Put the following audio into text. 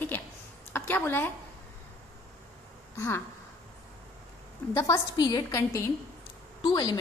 ठीक है, अब क्या बोला है, हाँ, the first period contain 2 element.